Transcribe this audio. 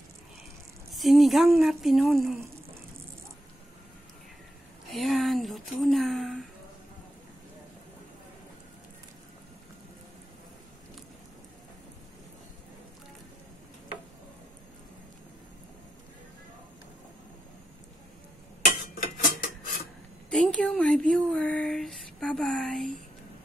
Sinigang na pinono. Ayan, luto na. Thank you, my viewers. Bye-bye.